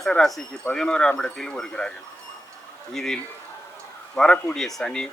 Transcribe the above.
ராசிக்கு 11ஆம் இடத்திலும் வருகிறார்கள். இதில் வரக்கூடிய சனி